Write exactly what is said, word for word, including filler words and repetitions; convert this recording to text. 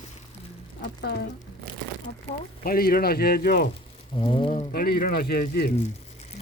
아빠 아파? 빨리 일어나셔야죠. 어. 빨리 일어나셔야지. 음.